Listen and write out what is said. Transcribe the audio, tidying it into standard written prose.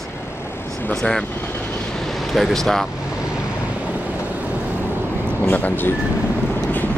すいません、期待でした。こんな感じ。